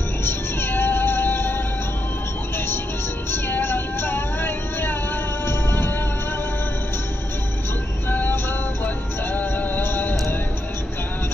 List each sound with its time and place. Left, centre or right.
0.2 s music: left
3.3 s vehicle: left
5.5 s music: left
8.1 s music: left